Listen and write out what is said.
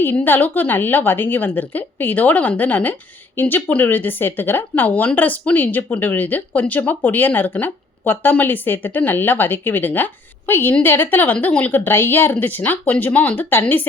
இந்த அளவுக்கு நல்லா வதங்கி வந்திருக்கு. இப்போ இதோடு வந்து நான் இஞ்சி பூண்டு விழுது சேர்த்துக்கிறேன். நான் 1.5 ஸ்பூன் இஞ்சி பூண்டு விழுது, கொஞ்சமாக பொடியாக நறுக்குன கொத்தமல்லி சேர்த்துட்டு நல்லா வதக்கி விடுங்க. இப்போ இந்த இடத்துல வந்து உங்களுக்கு ட்ரையாக இருந்துச்சுன்னா கொஞ்சமாக வந்து தண்ணி.